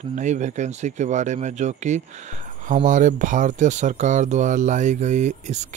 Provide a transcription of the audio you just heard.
नई वैकेंसी के बारे में, जो कि हमारे भारतीय सरकार द्वारा लाई गई।